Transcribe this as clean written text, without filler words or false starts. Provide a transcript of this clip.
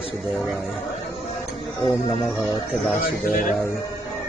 ବାସୁଦେବାୟ। ଓମ୍ ନମୋ ଭଗବତେ ବାସୁଦେବାୟ।